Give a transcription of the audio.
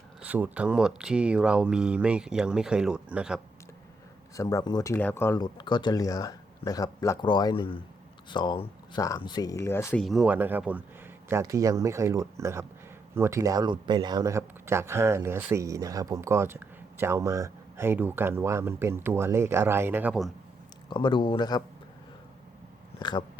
สูตรทั้งหมดที่เรามียังไม่เคยหลุดนะครับ สำหรับงวดที่แล้วก็หลุดก็จะเหลือนะครับ หลักร้อย1 2 3 4เหลือ 4 งวดนะครับผมจากที่ยังไม่เคยหลุดนะครับ งวดที่แล้วหลุดไปแล้วนะครับ จาก 5 เหลือ 4 นะครับ ผมก็จะเอามาให้ดูกันว่ามันเป็นตัวเลขอะไรนะครับผม ก็มาดูนะครับ